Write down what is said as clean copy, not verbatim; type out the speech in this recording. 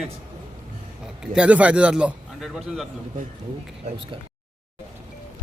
तेजो फायदो जातलो. 100% जातलो. नमस्कार.